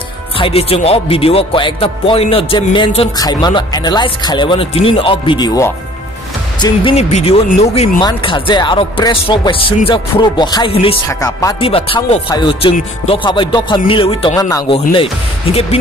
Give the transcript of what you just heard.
Phaidi chwng o video o koyekta point no je mention khaimano analyze khailaiwano tini o video o. Chwng bini video nugwi mankha je aro press rok bai swngjak phuru bo hai hwnwi saka, party ba thango phaio, chwng dopha bai dopha milewi tongna nango hwnwi. Hinkhe bini.